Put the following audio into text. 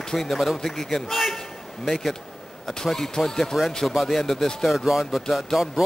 Between them, I don't think he can make it a 20-point differential by the end of this third round, but Don.